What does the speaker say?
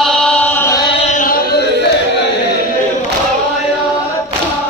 ज़ैनब से कहलवाया था।